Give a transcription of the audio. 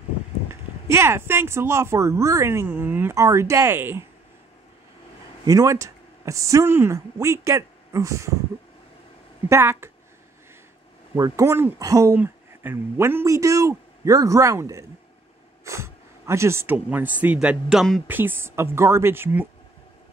Yeah, thanks a lot for ruining our day. You know what? As soon we get back, we're going home, and when we do, you're grounded. I just don't want to see that dumb piece of garbage.